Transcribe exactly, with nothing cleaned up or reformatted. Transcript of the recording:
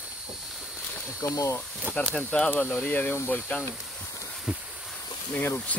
Es como estar sentado a la orilla de un volcán en erupción.